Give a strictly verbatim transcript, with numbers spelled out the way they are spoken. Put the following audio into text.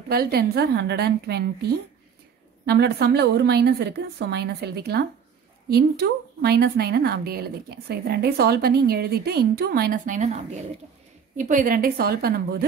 Twelve tens are hundred and twenty. நம்மளோட சம்மில் ஒரு மைனஸ் இருக்குது, ஸோ மைனஸ் எழுதிக்கலாம். இன்டூ மைனஸ் நைனை நான் அப்படியே எழுதிருக்கேன். ஸோ இது ரெண்டையும் சால்வ் பண்ணி இங்கே எழுதிட்டு இன்டூ மைனஸ் நைனை நான் அப்படியே எழுதிருக்கேன். இப்போ இது ரெண்டையும் சால்வ் பண்ணும்போது.